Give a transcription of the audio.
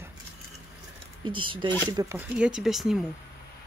Иди сюда, я тебя сниму.